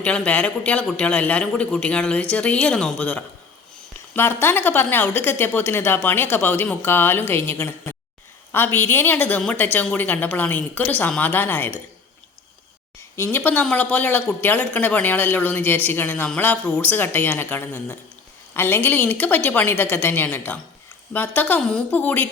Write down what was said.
കുട്ടികളും പേരക്കുട്ടികളെ കുട്ടികളും എല്ലാവരും കൂടി കൂട്ടിക്കാണ്ടുള്ള ഒരു ചെറിയൊരു നോമ്പ് തുറ. വർത്താനൊക്കെ പറഞ്ഞ് അവിടേക്ക് എത്തിയപ്പോത്തിന് ഇതാ പണിയൊക്കെ പകുതി മുക്കാലും കഴിഞ്ഞിക്കണ്. ആ ബിരിയാണി കണ്ട് ദമ്മിട്ടച്ചും കൂടി കണ്ടപ്പോഴാണ് എനിക്കൊരു സമാധാനമായത്. ഇനിയിപ്പോൾ നമ്മളെ പോലെയുള്ള കുട്ടികളെടുക്കേണ്ട പണികളല്ലേ ഉള്ളൂ എന്ന് വിചാരിച്ചിരിക്കുകയാണ് നമ്മൾ ആ ഫ്രൂട്ട്സ് കട്ട് ചെയ്യാനൊക്കെയാണ് നിന്ന്. അല്ലെങ്കിൽ എനിക്ക് പറ്റിയ പണി ഇതൊക്കെ തന്നെയാണ് കേട്ടോ. ബത്തൊക്കെ മൂപ്പ് കൂടി.